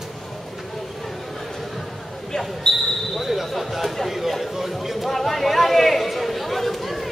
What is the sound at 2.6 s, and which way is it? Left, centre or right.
Speech, left.